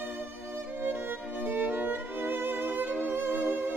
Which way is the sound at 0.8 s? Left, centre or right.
Right.